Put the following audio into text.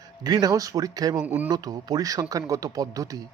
Greenhouse পরীক্ষা এবং উন্নত পরিসংখ্যানগত পদ্ধতি।